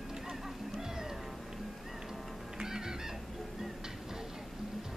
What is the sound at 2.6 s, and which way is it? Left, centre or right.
Goose, right.